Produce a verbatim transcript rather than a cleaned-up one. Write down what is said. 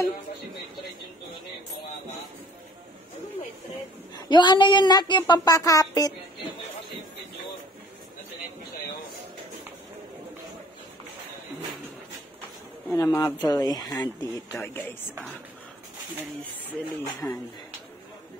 Kasi may thread yung doon eh, bunganga. Ano may thread? Yung ano yun, nak, yung pampakapit. Kaya mo yung kasi yung picture na sinend ko sa'yo. Yan ang mga bilihan dito, guys. Ah. Guys, bilihan.